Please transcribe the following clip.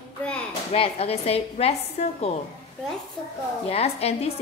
Red. Red. Okay, say red circle. Red circle. Yes, and this.